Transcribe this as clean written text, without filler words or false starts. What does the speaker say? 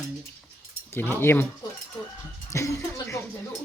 กินให้อิ่ม มันตกใส่ลูก